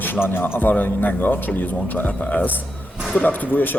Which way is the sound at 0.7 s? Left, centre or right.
Left.